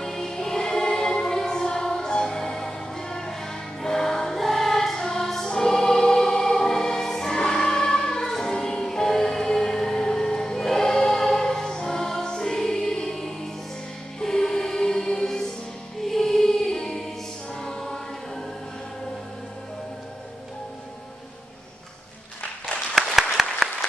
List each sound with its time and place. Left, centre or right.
0.0 s music: centre
17.6 s choir: centre
22.9 s applause: centre